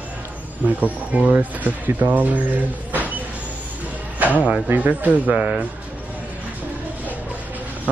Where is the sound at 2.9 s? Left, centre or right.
Right.